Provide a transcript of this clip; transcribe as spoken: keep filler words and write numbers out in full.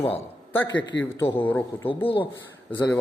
Так як і того року то було, заливав.